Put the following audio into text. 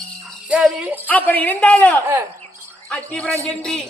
சரி. அப்படி இருந்தாலும் அத்திபுரம் சென்று.